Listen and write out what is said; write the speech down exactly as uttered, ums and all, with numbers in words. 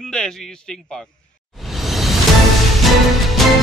In the existing park.